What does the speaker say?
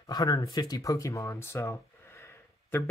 150 Pokemon, so they're